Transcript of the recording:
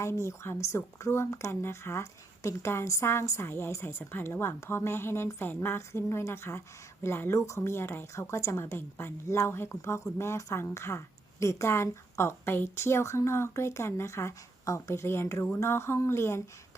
มีความสุขร่วมกันนะคะ เป็นการสร้างสายใยสายสัมพันธ์ระหว่างพ่อแม่ให้แน่นแฟ้นมากขึ้นด้วยนะคะ เวลาลูกเขามีอะไรเขาก็จะมาแบ่งปันเล่าให้คุณพ่อคุณแม่ฟังค่ะ หรือการออกไปเที่ยวข้างนอกด้วยกันนะคะ ออกไปเรียนรู้นอกห้องเรียน